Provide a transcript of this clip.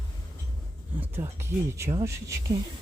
Так, є і чашечки.